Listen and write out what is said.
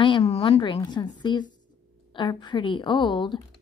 I am wondering, since these are pretty old,